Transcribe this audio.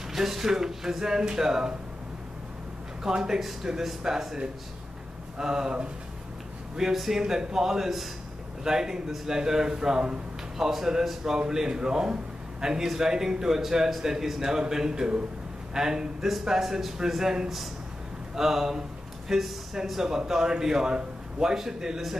Just to present context to this passage, we have seen that Paul is writing this letter from house arrest, probably in Rome, and he's writing to a church that he's never been to. And this passage presents his sense of authority, or why should they listen